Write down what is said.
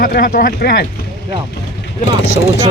63 64 63. 1400.